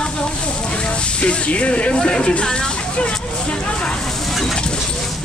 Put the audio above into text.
这钱两。